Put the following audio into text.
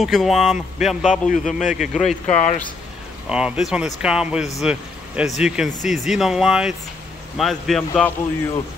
Looking one, BMW, they make a great cars. This one is come with, as you can see, xenon lights, nice BMW.